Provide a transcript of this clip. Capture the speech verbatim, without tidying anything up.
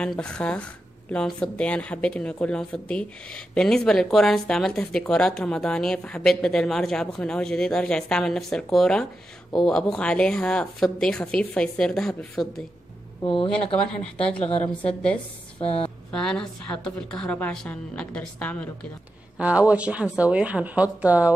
بخاخ لون فضي، أنا حبيت انه يكون لون فضي. بالنسبة للكورة أنا استعملتها في ديكورات رمضانية، فحبيت بدل ما ارجع ابخ من أول جديد ارجع استعمل نفس الكورة وابخ عليها فضي خفيف فيصير ذهبي فضي. وهنا كمان حنحتاج لغرا مسدس، ف... فأنا هسي حاطه في الكهرباء عشان أقدر استعمله كده. أول شي حنسويه حنحط.